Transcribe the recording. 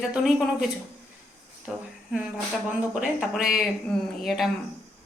তো নেই কোনো কিছু। তো ভাতটা বন্ধ করে তারপরে ইয়েটা।